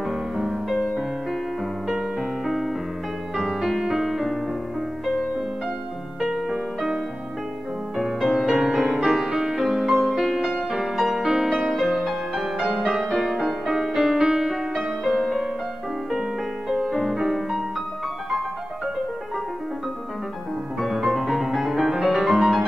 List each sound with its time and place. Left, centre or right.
0.1 s music: centre
6.2 s music: centre
8.0 s music: centre
16.2 s music: centre
20.8 s music: centre